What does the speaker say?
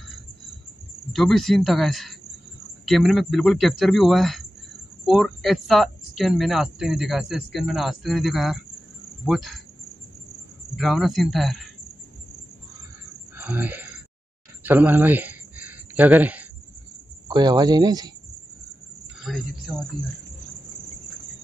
जो भी सीन था गाइस कैमरे में बिल्कुल कैप्चर भी हुआ है, और ऐसा स्कैन मैंने आज तक नहीं देखा, ऐसा स्कैन मैंने आज तक नहीं देखा यार। बहुत डरावना सीन था यार। सलमान भाई क्या करें, कोई आवाज़ आई नहीं ऐसी? बड़ी अजीब सी आवाज़ है यार।